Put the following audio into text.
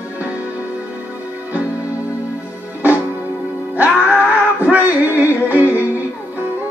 I pray.